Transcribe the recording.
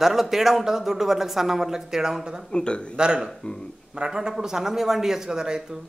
ధరలో తేడా ఉంటుందా? దొడ్డు వడ్లకు సన్న వడ్లకి తేడా ఉంటుందా? ఉంటుంది ధరలు. మరి అటువంటప్పుడు సన్నమే వండియచ్చు కదా రైతు.